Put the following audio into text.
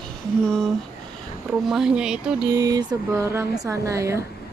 Nah, rumahnya itu di seberang sana ya.